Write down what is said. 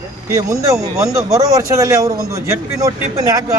ಈ ಮುಂದೆ ಒಂದು ಬರೋ ವರ್ಷದಲ್ಲಿ ಅವರು ಒಂದು ZP note ಟಿಪ್ಪಣಿ.